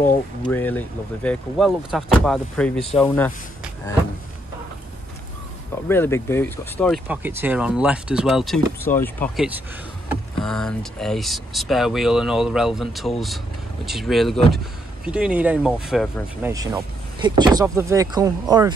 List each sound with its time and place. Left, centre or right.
0.0 s speech: left
0.5 s speech: centre
3.0 s a sound: centre
5.9 s speech: centre
16.5 s speech: centre